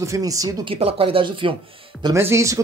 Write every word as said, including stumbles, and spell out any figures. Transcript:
Do filme em si do que pela qualidade do filme. Pelo menos é isso que eu